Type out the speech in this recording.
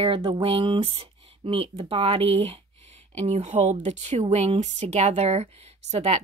The wings meet the body, and you hold the two wings together so that